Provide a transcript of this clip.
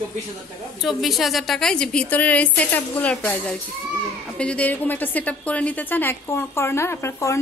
24,000 টাকা। 24,000 টাকায় যে ভিতরের এই সেট আপগুলোর প্রাইস আর কি। আপনি যদি এরকম একটা সেট আপ করে নিতে চান, এক কর্নার আপনার।